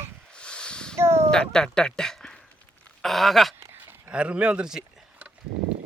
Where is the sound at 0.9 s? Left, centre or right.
Right.